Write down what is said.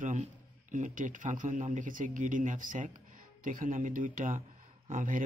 একটি ফাংশনের নাম লিখেছি গিডি ন্যাপস্যাক। তো এখানে আমি দুইটা।